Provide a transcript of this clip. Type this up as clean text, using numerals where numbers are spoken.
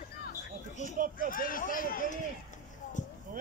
Атакуй топка, Денис, айде, Денис!